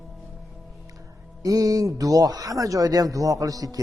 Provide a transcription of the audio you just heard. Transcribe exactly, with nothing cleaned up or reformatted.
Eng duo, hamma joyda ham duo qilishlik.